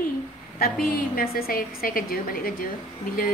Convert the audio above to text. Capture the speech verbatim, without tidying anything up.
Tapi masa saya saya kerja, balik kerja, bila.